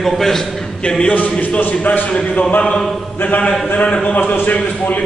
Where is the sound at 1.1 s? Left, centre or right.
Left.